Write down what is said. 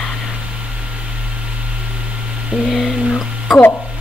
Nie no,